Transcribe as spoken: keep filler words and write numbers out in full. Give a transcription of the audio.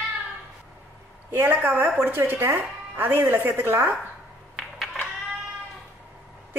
ஏலக்காவை பொடிச்சு வச்சுட்டேன், அதையும் இதில் சேர்த்துக்கலாம்.